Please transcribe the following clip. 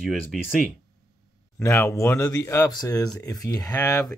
USB-C. Now, one of the ups is if you have